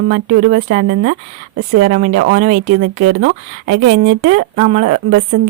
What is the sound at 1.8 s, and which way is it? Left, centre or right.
Speech, right.